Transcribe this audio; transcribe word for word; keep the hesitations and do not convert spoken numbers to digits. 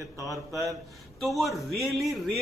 तौर पर, तो वो रियली।